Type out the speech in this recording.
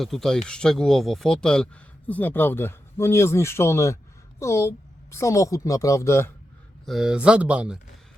Tutaj szczegółowo fotel jest naprawdę no niezniszczony, no samochód naprawdę zadbany.